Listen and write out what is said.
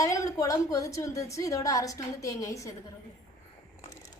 நம்மளுக்கு குழம்பு கொதிச்சு வந்துருச்சு. இதோட அரைச்சிட்டு வந்து தேங்காய் சேர்த்துக்கிறோம்.